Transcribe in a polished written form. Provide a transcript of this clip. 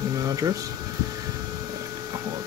Email address.